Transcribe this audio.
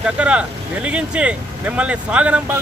దగ్గర వెలిగించి మిమ్మల్ని సాగనంపాల్సిన.